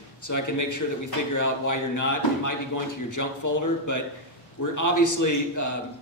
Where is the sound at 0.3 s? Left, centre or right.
Left.